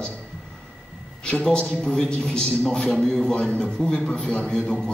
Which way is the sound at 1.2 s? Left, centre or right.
Centre.